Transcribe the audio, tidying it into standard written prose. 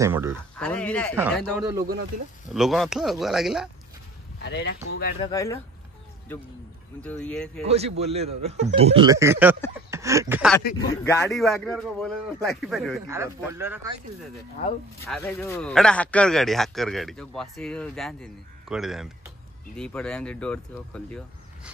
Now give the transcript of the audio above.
Model. କାଇଁ, ତମର ତ ଲୋଗୋ ନଥିଲା? ଲୋଗୋ ନଥିଲା, ଲୋଗୋ ଲାଗିଲା। ଆରେ, ଏଇଟା କୋଉ ଗାଡ଼ିର କହିଲ? ଯୋଉ ଇଏ କହୁଛି ବୋଲେରୋର। ବୋଲେ ଗାଡି ୱାଗନର କୁ ବୋଲେରୋ ଲାଗିପାରିବ କି? ଆରେ, ବୋଲେରୋ କହିଥିଲି ତତେ। ଆଉ? ଆରେ ଯୋଉ ଏଟା ହାକର ଗାଡି, ହାକର ଗାଡି। ଯୋଉ ବସିକି ଯୋଉ ଯାଆନ୍ତିନି? କୁଆଡେ ଯାଆନ୍ତି? ଦି ପଟେ ଏମିତି ଡୋର ଥିବ, ଖୋଲିଥିବ।